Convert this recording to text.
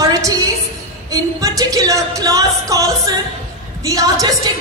Authorities, in particular Klaus Carlson, the artistic